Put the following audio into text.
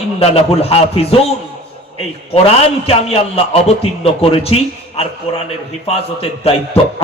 ইন্না লাহুল হাফিজুন। এই কোরআনকে আমি আল্লাহ অবতীর্ণ করেছি, আর কোরআনের হেফাজতের দায়িত্ব।